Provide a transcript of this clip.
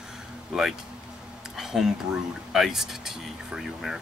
Like homebrewed iced tea for you Americans.